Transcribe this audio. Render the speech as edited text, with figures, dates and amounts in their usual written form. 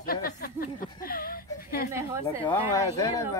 Es mejor Lo que vamos a hacer es